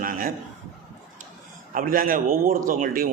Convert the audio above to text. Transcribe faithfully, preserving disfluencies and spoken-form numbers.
அப்படிதாங்க ஒவ்வொருத்தவங்கள்ட்டையும்.